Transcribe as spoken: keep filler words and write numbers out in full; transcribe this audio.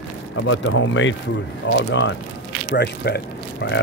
How about the homemade food? All gone. Freshpet. Probably.